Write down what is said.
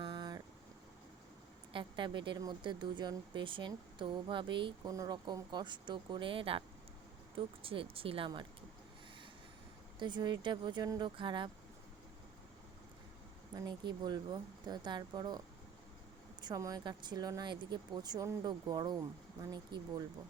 আর একটা বেডের মধ্যে দুজন পেশেন্ট, তো ওভাবেই কোনো রকম কষ্ট করে রাতটুক ছিলাম আর কি। তো শরীরটা প্রচণ্ড খারাপ, মানে কি বলবো। তো তারপরও সময় কাটছিল না, এদিকে প্রচণ্ড গরম, মানে কি বলবো।